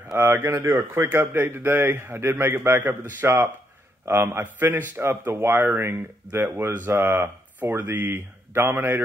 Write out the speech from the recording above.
Gonna do a quick update today. I did make it back up to the shop. I finished up the wiring that was for the Dominator.